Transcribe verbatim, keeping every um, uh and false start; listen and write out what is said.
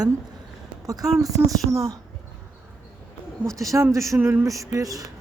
Bakar mısınız şuna? Muhteşem düşünülmüş bir.